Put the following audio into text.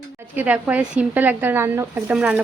আজকে দেখো সিম্পল একদম রান্না।